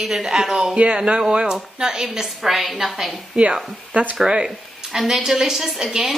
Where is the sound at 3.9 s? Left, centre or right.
Right.